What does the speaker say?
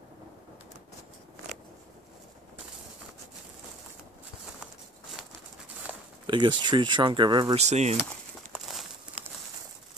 Biggest tree trunk I've ever seen.